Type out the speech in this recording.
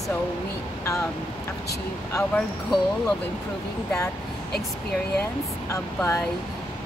So we achieve our goal of improving that experience by